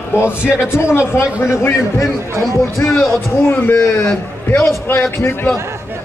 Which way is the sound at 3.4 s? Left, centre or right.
Left.